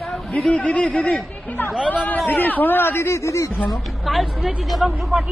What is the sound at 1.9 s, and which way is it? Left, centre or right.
Speech, left.